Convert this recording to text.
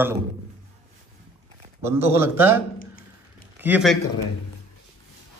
लो। बंदों को लगता है कि ये फेक कर रहे हैं।